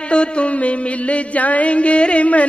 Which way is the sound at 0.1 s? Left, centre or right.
Left.